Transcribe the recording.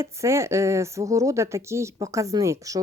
Це свого роду такий показник, що